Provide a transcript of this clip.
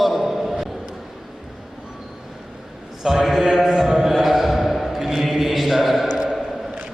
Saygıdeğer misafirler, kıymetli gençler.